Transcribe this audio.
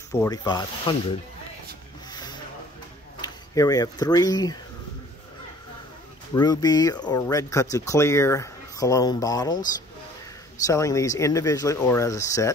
$4,500. Here we have three ruby or red cut to clear cologne bottles. Selling these individually or as a set.